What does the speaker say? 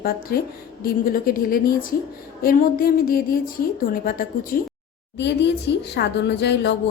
পাত্রে ডিমগুলোকে ঢেলে নিয়েছি। এর মধ্যে আমি দিয়ে দিয়েছি ধনেপাতা কুচি, দিয়ে দিয়েছি স্বাদ অনুযায়ী লবণ।